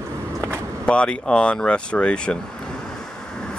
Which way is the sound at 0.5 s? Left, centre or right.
Centre.